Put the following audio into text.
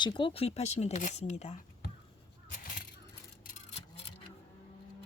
보시고 구입하시면 되겠습니다.